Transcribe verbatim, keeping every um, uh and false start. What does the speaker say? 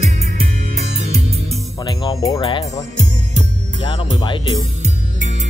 Con này ngon bổ rẻ các bác. Giá nó mười bảy triệu.